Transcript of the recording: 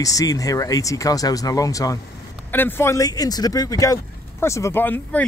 Seen here at AT Carsales in a long time. And then finally into the boot we go. Press of a button, really.